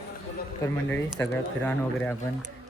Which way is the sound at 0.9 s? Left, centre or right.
Centre.